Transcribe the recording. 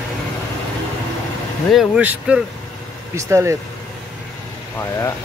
Міне, өшіп тұр пистолет. А, иә.